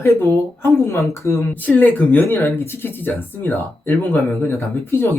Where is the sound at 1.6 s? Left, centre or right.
Left.